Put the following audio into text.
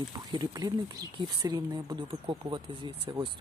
Пухиреплідник, який все рівно я буду викопувати звідси. Ось.